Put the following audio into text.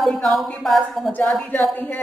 वाहिकाओं के पास पहुंचा दी जाती है।